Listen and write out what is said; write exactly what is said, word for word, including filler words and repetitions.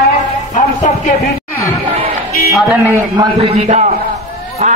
हम सबके बीच आदरणीय मंत्री जी का।